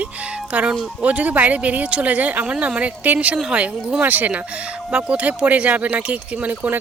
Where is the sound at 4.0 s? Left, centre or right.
Right.